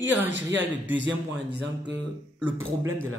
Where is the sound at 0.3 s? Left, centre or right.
Right.